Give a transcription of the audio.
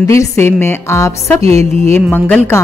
मंदिर से मैं आप सब के लिए मंगल।